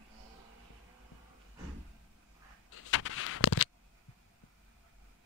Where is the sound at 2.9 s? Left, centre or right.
Left.